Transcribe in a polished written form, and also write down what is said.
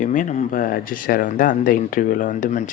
நம்ம அஜித் சார் வந்து அந்த இன்டர்வியூவில் வந்து மென்ஷன்.